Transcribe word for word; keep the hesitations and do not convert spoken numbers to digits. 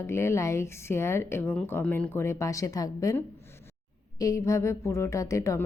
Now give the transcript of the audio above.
লাগলে like, share এবং comment করে পাশে থাকবেন। এইভাবে পুরোটাতে টমেটো।